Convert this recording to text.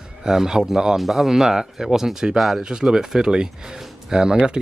holding that on. But other than that, it wasn't too bad. It's just a little bit fiddly. I'm gonna have to